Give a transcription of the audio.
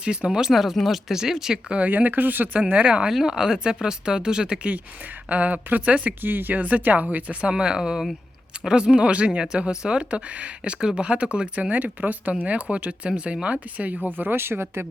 Звісно, можна розмножити живчик. Я не кажу, що це нереально, але це просто дуже такий процес, який затягується саме розмноження цього сорту. Я ж кажу, багато колекціонерів просто не хочуть цим займатися, його вирощувати.